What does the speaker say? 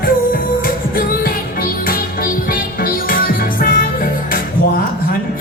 You make me, make me, make me wanna cry. ขวาหัน